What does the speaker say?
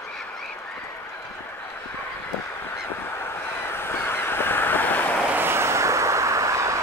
(no speech)